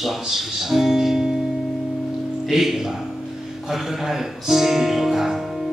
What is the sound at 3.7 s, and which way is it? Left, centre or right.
Music, centre.